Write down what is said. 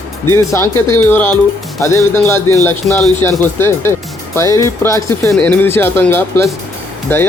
దీని సాంకేతిక వివరాలు, అదేవిధంగా దీని లక్షణాల విషయానికి వస్తే పైరిప్రాక్సిఫెన్ 8%గా ప్లస్.